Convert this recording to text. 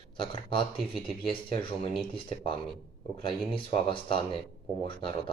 Закарпатті відіб'ється жомоніти степами, Україні слава стане, помож народами.